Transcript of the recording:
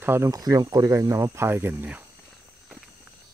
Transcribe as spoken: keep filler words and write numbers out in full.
다른 구경거리가 있나 한번 봐야겠네요.